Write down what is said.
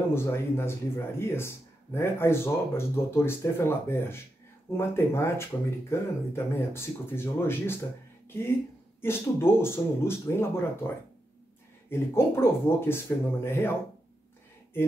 Aí nas livrarias, né, as obras do Dr. Stephen LaBerge, um matemático americano e também é psicofisiologista que estudou o sonho lúcido em laboratório. Ele comprovou que esse fenômeno é real.